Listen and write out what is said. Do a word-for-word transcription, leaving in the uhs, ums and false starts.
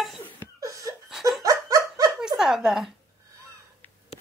What's that up there?